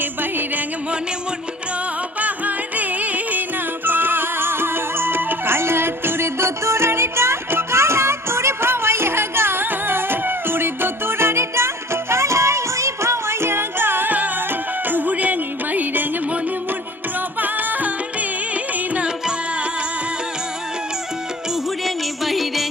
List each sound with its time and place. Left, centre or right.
0.0 s music: right
2.2 s music: right
17.4 s music: right
21.8 s music: centre